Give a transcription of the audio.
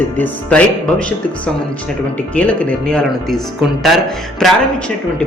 సిద్ధిస్తాయి. భవిష్యత్తుకు సంబంధించినటువంటి కీలక నిర్ణయాలను తీసుకుంటారు. ప్రారంభించినటువంటి